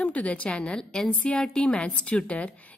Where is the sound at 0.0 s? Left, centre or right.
Left.